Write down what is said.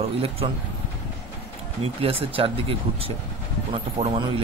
Electron নিউক্লিয়াসের চারদিকে ঘুরছে, কোনো একটা পরমাণু।